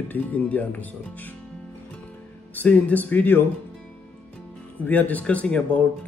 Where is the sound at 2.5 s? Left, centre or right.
Left.